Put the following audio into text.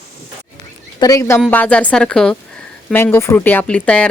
तर एकदम बाजारसारखं mango Frooti आपली तयार.